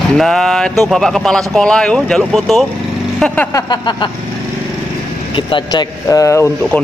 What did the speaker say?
Nah, itu Bapak Kepala Sekolah yo, jaluk foto. Kita cek untuk.